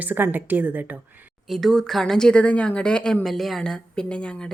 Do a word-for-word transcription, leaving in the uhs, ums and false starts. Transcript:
Conduct ചെയ്തത് കേട്ടോ. ഇത് ഉദ്ഘാടനം ചെയ്തത് ഞങ്ങളുടെ M L A ആണ്. പിന്നെ ഞങ്ങളുടെ.